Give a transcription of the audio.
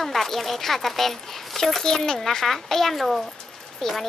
แบบ EMS ค่ะ จะเป็นชูครีม1นะคะเอ้ยแยมโรสีวานิ